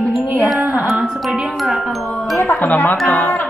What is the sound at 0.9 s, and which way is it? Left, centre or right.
Speech, centre.